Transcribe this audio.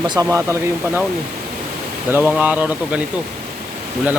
Masama talaga yung panahon eh. Dalawang araw na to ganito. Mula.